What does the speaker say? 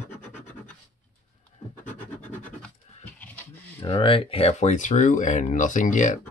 All right, halfway through and nothing yet.